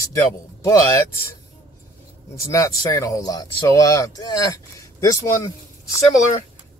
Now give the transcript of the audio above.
Double, but it's not saying a whole lot. So this one, similar.